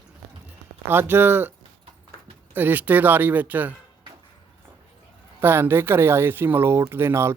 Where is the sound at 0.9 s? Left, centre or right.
Right.